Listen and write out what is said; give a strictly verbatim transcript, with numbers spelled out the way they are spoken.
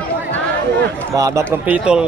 បាទដប់ប្រាំពីរទល់។